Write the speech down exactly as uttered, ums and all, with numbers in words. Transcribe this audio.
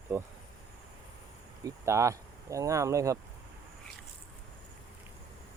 ตัว ปิดตายังงามเลยครับ